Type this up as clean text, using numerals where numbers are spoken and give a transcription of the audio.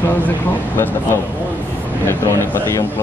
Close the clock. Close the clock. Electronic pati yung clock.